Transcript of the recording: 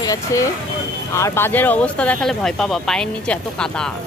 গেছে। আর বাজারের অবস্থা দেখালে ভয় পাবা, পায়ের নিচে এত কাদা।